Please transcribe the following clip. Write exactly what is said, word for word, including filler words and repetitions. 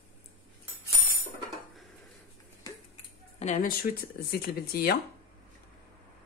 نعمل شوية زيت البلدية.